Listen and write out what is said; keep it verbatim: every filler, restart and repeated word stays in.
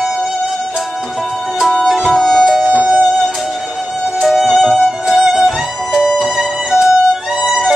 (no speech)